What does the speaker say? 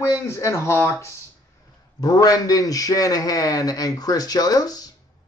Wings and Hawks, Brendan Shanahan and Chris Chelios.